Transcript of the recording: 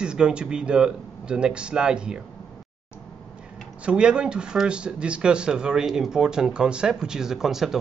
Is going to be the next slide here. So we are going to first discuss a very important concept, which is the concept of